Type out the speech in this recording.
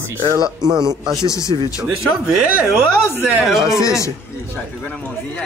Ela, mano, assiste esse vídeo. Deixa eu ver, ô Zé. Assiste. Ixi, pegou na mãozinha.